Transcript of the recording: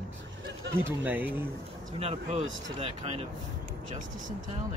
People may. So you're not opposed to that kind of justice in town?